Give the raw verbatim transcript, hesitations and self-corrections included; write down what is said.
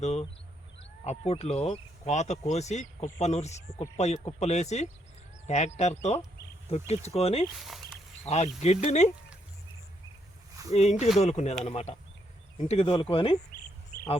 అప్పట్లో కోత కోసి కుప్ప నురిసి కుప్ప కుప్పలేసి ట్రాక్టర్తో తొక్కించుకొని ఆ గడ్డిని ఇంటికి తోలుకునేది అనమాట. ఇంటికి తోలుకొని ఆ.